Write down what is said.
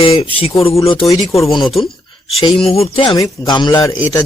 শিকড়গুলো তৈরি করব নতুন, সেই মুহূর্তে আমি গামলার এটা।